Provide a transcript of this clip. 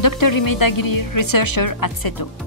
Dr. Rimeda Ghrir, researcher at SETO.